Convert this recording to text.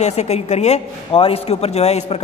ऐसे करिए और इसके ऊपर जो है इस प्रकार।